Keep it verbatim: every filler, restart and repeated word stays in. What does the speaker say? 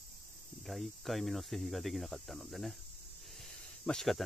だいいっかいめの施肥ができなかったのでね、まあ仕方